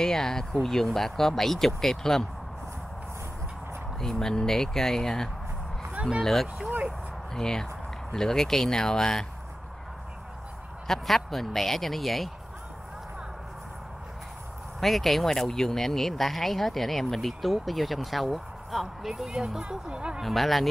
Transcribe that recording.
Cái khu vườn bà có 70 cây plum. Thì mình để cây mình lựa, yeah, lựa cái cây nào thấp thấp mình bẻ cho nó dễ. Mấy cái cây ở ngoài đầu vườn này anh nghĩ người ta hái hết rồi đó em, mình đi tuốt cái vô trong sâu á. Ờ, vậy đi vô tuốt tuốt nữa. Bà la.